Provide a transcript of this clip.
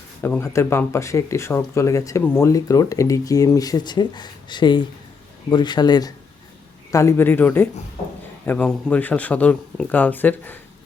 এবং হাতের বাম পাশে একটি সড়ক চলে গেছে মল্লিক রোড, এটি গিয়ে মিশেছে সেই বরিশালের কালীবাড়ি রোডে এবং বরিশাল সদর গার্লসের।